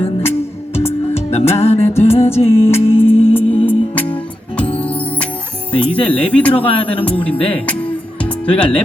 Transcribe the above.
나만의 돼지. 네, 이제 랩이 들어가야 되는 부분인데 저희가 랩.